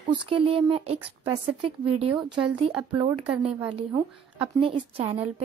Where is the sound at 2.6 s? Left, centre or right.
Centre.